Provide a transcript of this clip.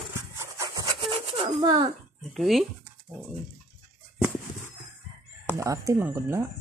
Ba? Ito eh. Oo. Na ate man gud na.